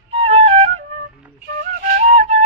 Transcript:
(no speech)